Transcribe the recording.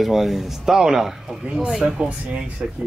Imagens. Tauna! Alguém em sã consciência aqui.